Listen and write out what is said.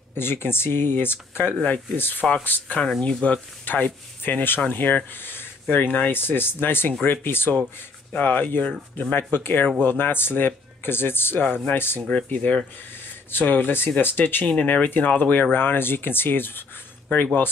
As you can see, it's got like this Fox kind of nubuck type finish on here. Very nice. It's nice and grippy, so your MacBook Air will not slip because it's nice and grippy there. So let's see the stitching and everything all the way around. As you can see, it's very well